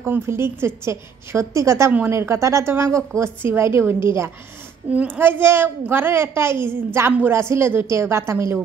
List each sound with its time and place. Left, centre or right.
0.0 s a woman's voice: right
4.9 s a woman's voice: right